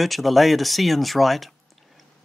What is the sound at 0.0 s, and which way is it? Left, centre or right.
Speech, centre.